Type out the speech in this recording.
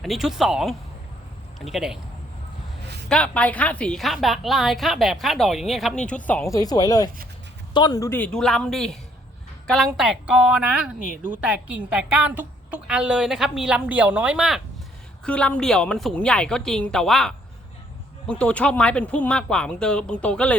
อันนี้ชุดสอง อันนี้ก็แดง ก็ไปค่าสีค่าแบบลายค่าแบบค่าดอกอย่างเงี้ยครับนี่ชุดสองสวยๆเลย ต้นดูดิดูลำดิ กำลังแตกกอนะนี่ดูแตกกิ่งแตกก้านทุกอันเลยนะครับ มีลำเดี่ยวน้อยมาก คือลำเดี่ยวมันสูงใหญ่ก็จริง แต่ว่า บางโตชอบไม้เป็นพุ่มมากกว่าบางโตก็เลย